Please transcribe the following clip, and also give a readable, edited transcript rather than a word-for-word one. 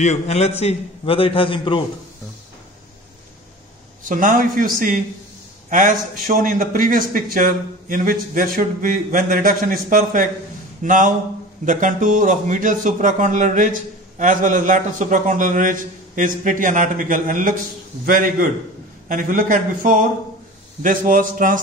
View, and let's see whether it has improved. So now if you see, as shown in the previous picture, in which there should be, when the reduction is perfect, now the contour of medial supracondylar ridge as well as lateral supracondylar ridge is pretty anatomical and looks very good. And if you look at before, this was